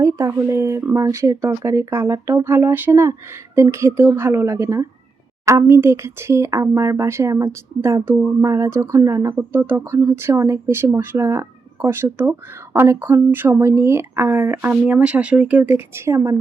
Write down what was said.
তাহলে মাংসের তরকারির কালারটাও ভালো আসে না, দেন খেতেও ভালো লাগে না। আমি দেখেছি আমার বাসায় আমার দাদু মারা যখন রান্না করতো তখন হচ্ছে অনেক বেশি মশলা কষাতো অনেকক্ষণ সময় নিয়ে। আর আমি আমার শাশুড়িকেও দেখেছি, আমার।